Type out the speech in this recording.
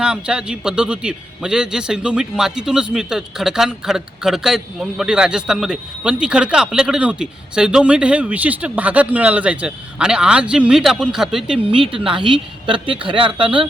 आमच्या जी पद्धत होती, म्हणजे जे सैंधव मीठ मातीतूनच मिळतं, खडका आहेत म्हणजे राजस्थानमध्ये, पण ती खडकं आपल्याकडे नव्हती. सैंधव मीठ हे विशिष्ट भागात मिळालं जायचं आणि आज जे मीठ आपण खातोय ते मीठ नाही, तर ते खऱ्या अर्थानं.